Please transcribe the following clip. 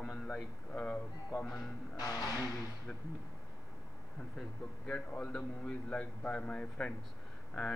Common movies with me on Facebook. Get all the movies liked by my friends. And.